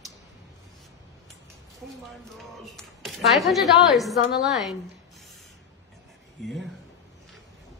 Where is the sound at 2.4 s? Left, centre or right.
Centre.